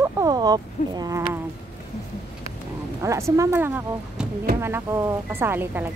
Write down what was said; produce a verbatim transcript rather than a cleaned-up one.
Co-op. Ayan. Ayan. Wala, sumama lang ako. Hindi naman ako kasali talaga.